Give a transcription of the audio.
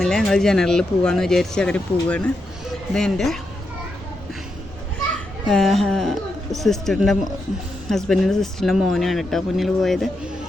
ഞങ്ങൾ ജനറലിൽ പോകാമെന്ന് വിചാരിച്ച് അങ്ങനെ പോവുകയാണ്. ഇത് എന്റെ സിസ്റ്ററിന്റെ ഹസ്ബൻഡിന്റെ സിസ്റ്ററിന്റെ മോനാണ് കേട്ടോ മുന്നിൽ പോയത്.